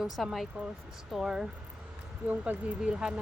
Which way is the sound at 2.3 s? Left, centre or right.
Centre.